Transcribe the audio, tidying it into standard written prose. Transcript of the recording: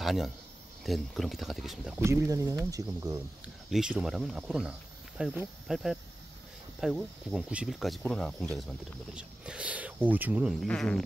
4년 된 그런 기타가 되겠습니다. 91년이면은 지금 그 ratio로 말하면 코로나 89, 88, 89, 90, 91까지 코로나 공장에서 만드는 모델이죠. 오, 이 친구는 이게 지금.